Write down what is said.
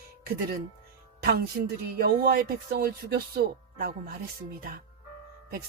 그들은 당신들이 여호와의 백성을 죽였소 라고 말했습니다.